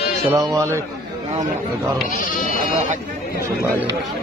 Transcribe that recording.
السلام عليكم. ما شاء الله عليك.